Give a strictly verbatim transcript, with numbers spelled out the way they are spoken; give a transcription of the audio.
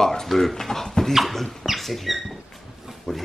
Box, Boo. What is it, Boo? Sit here. What is